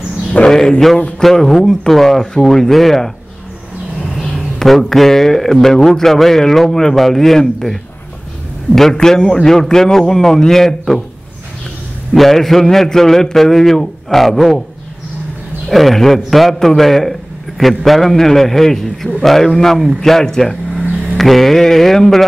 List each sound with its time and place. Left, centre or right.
0.3 s a sound: left
1.2 s a man's voice: centre
4.0 s a sound: centre
4.6 s a man's voice: centre
8.9 s a man's voice: centre
12.1 s a man's voice: centre
15.7 s a man's voice: centre